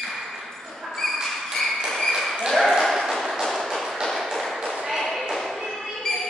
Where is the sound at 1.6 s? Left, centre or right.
Centre.